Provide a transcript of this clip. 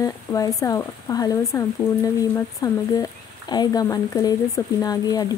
වයස 15 සම්පූර්ණ වීමත් සමග ඇය ගමන් කළේද සොපිනාගේ.